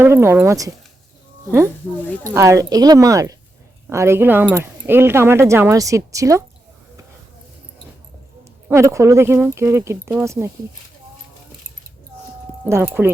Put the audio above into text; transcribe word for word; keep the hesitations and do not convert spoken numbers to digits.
নরম আছে। হ্যাঁ, আর এগুলো মার, আর এগুলো আমার। এগুলোটা আমার একটা জামার সিট ছিল। ও, এটা খোলো দেখি মা, কীভাবে গিট দেওয়া আছে নাকি। দাঁড়া খুলি।